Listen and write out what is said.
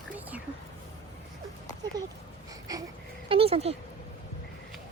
And these ones here.